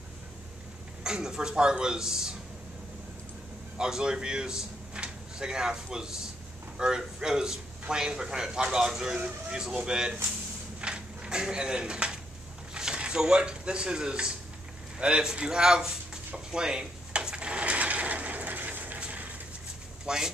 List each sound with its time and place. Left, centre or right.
1.0 s a man's voice: centre
3.7 s a man's voice: centre
10.8 s a sound: centre
12.7 s speech: centre
16.5 s drawer open or close: centre; by 18.9 s right
18.9 s a sound: right
20.1 s vehicle: centre